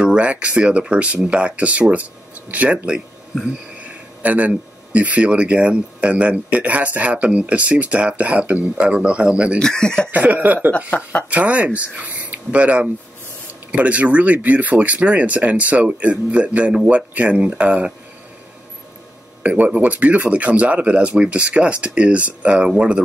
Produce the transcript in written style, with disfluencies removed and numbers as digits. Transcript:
Directs the other person back to source gently. Mm-hmm. And then you feel it again, and then it has to happen. It seems to have to happen, I don't know how many times. But it's a really beautiful experience. And so then what's beautiful that comes out of it, as we've discussed, is one of the